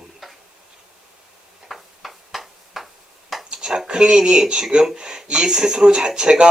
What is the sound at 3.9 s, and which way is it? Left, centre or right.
Speech, right.